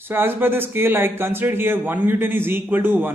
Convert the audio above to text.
So as per the scale, I considered here 1 Newton is equal to 1